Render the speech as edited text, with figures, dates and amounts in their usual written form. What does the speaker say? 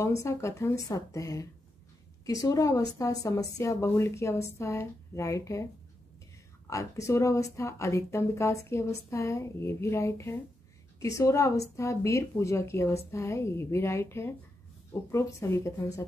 कौन सा कथन सत्य है? किशोरावस्था समस्या बहुल की अवस्था है, राइट है। किशोरावस्था अधिकतम विकास की अवस्था है, ये भी राइट है। किशोरावस्था वीर पूजा की अवस्था है, ये भी राइट है। उपरोक्त सभी कथन सत्य।